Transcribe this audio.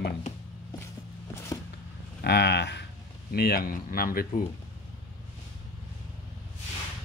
Nah, ini yang 6000.